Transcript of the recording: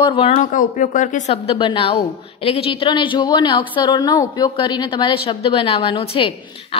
और વર્ણો કા ઉપયોગ કરકે શબ્દ બનાવો. એટલે કે ચિત્રને જોવો અને અક્ષરોનો ઉપયોગ કરીને તમારે શબ્દ બનાવવાનો છે.